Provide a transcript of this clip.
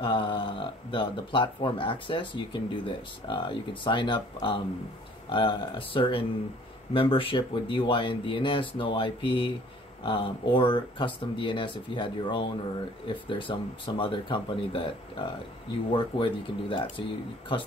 the platform access, you can do this. You can sign up a certain membership with DynDNS, no IP, or custom DNS if you had your own, or if there's some other company that you work with, you can do that. So you